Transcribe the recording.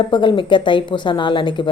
சிறப்புகள் மிக்க தைப்பூச நாள் அன்னைக்கு.